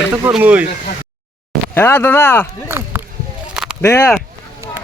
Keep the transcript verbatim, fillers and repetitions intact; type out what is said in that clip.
তো করমই। হ্যাঁ দাদা, দে।